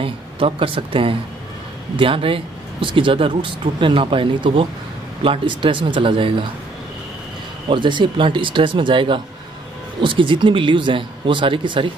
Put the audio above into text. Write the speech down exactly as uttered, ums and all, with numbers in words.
तो आप कर सकते हैं। ध्यान रहे उसकी ज़्यादा रूट्स टूटने ना पाए, नहीं तो वो प्लांट स्ट्रेस में चला जाएगा। और जैसे ही प्लांट स्ट्रेस में जाएगा उसकी जितनी भी लीव्स हैं वो सारी की सारी।